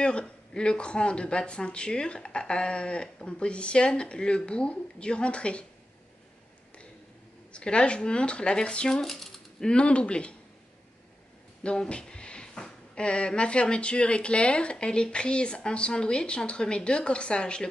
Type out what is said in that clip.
Sur le cran de bas de ceinture, on positionne le bout du rentré. Parce que là, je vous montre la version non doublée. Donc, ma fermeture éclair, elle est prise en sandwich entre mes deux corsages, le